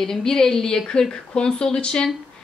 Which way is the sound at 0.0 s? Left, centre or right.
Centre.